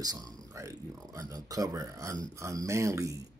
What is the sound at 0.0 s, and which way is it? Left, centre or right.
Speech, right.